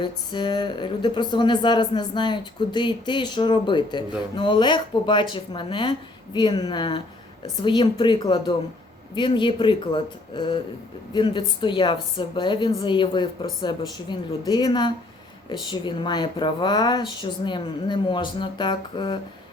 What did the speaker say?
Це люди просто, вони зараз не знають, куди йти і що робити. Ну, Олег побачив мене, він своїм прикладом, він є приклад, він відстояв себе, він заявив про себе, що він людина, що він має права, що з ним не можна так.